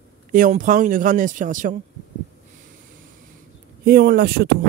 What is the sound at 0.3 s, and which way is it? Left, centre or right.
Speech, right.